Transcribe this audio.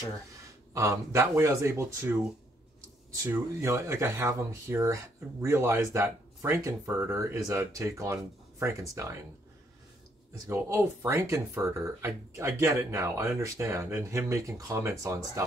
Sure. That way I was able to, you know, like I have them here, realize that Frank-N-Furter is a take on Frankenstein. Let's go, oh, Frank-N-Furter. I get it now. I understand. And him making comments on stuff.